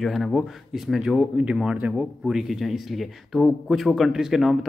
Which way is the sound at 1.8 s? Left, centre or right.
Right.